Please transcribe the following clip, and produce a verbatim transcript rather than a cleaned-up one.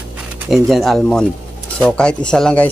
Indian almond. So kahit isa lang guys.